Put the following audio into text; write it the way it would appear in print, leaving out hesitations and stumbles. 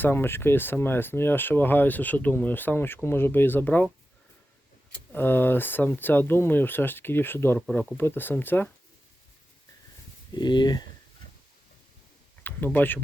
Самочка і самець. Ну, я ще вагаюся, що думаю. Самочку, може би, і забрав. Самця думаю, все ж таки ліпше дорпера купити самця. І ну, бачу.